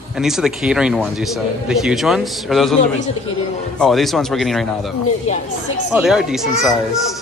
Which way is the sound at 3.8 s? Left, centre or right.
Centre.